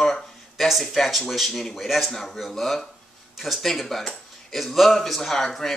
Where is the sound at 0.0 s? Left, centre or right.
Centre.